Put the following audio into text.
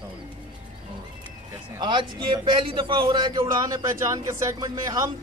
आज ये पहली दफ़ा हो रहा है कि उड़ान पहचान के सेगमेंट में हम।